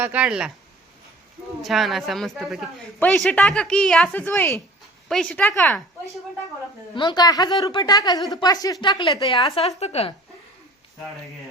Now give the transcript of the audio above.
काढला छान असा मस्तपैकी. पैसे टाका की, असंच वय, पैसे टाका. पैसे पण टाकावं लागतात. मग काय, 1000 रुपये टाकायचं होतं, 500च टाकले तर असं असतं का? साड्या घ्या.